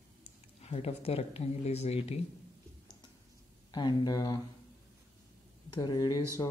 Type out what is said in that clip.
Height of the rectangle is 80 and the radius